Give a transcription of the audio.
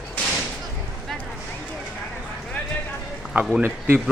আগুনের তীব্র।